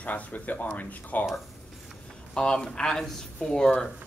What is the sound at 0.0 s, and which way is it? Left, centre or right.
A man's voice, left.